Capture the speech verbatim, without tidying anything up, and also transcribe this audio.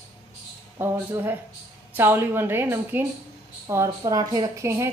और जो है चावल भी बन रहे हैं नमकीन, और पराठे रखे हैं।